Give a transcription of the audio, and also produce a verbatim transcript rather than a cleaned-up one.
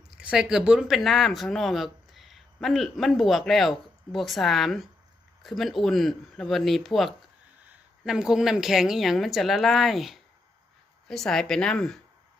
ใส่เกิบบูทมันเป็นน้ำข้างนอกอะมันมันบวกแล้ว บวกสาม คือมันอุ่น แล้ววันนี้พวก น้ำคงน้ำแข็งอีหยังมันจะละลาย ไฟสายไปน้ำ